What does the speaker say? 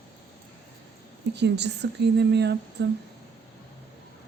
İkinci sık iğnemi yaptım.